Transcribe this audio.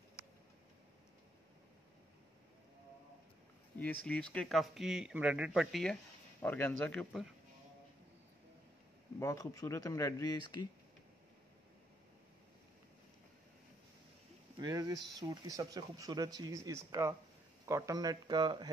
ये स्लीव्स के कफ की एम्ब्रॉयडर्ड पट्टी है ऑर्गेन्जा के ऊपर, बहुत खूबसूरत एम्ब्रॉयडरी है इसकी। वेयर्स इस सूट की सबसे खूबसूरत चीज़ इसका कॉटन नेट का।